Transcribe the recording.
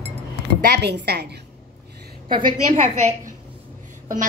That being said, Perfectly Imperfect with my